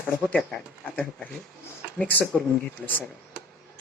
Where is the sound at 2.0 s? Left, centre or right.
Left.